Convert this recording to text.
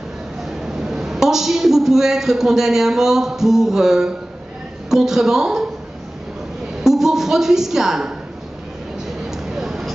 En Chine, vous pouvez être condamné à mort pour contrebande ou pour fraude fiscale.